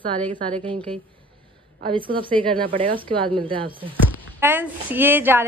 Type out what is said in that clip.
सारे के सारे कहीं कहीं। अब इसको सब सही करना पड़ेगा, उसके बाद मिलते हैं आपसे। फ्रेंड्स ये जा रहे।